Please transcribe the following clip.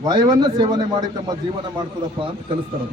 ವಾಯುವನ್ನ ಸೇವನೆ ಮಾಡಿ ತಮ್ಮ ಜೀವನ ಮಾಡ್ತದಪ್ಪ ಅಂತ ಕಲಿಸ್ತಾರ.